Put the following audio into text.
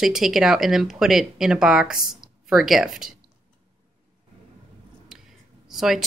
Take it out and then put it in a box for a gift. So I